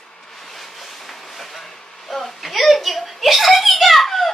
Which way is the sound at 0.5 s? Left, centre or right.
Centre.